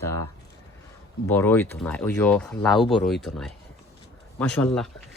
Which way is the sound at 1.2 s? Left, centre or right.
Centre.